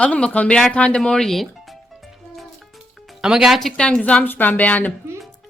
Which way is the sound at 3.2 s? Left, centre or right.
Centre.